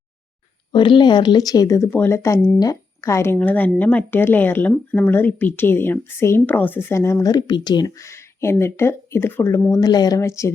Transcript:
ഒരു ലെയറിൽ ചെയ്തതുപോലെ തന്നെ കാര്യങ്ങൾ തന്നെ മറ്റേ ലെയറിലും നമ്മൾ റിപ്പീറ്റ് ചെയ്യണം. സെയിം പ്രോസസ്സ് തന്നെ നമ്മൾ റിപ്പീറ്റ് ചെയ്യണം. എന്നിട്ട് ഇത് ഫുള്ള് 3 ലെയറും വെച്ചതിന്.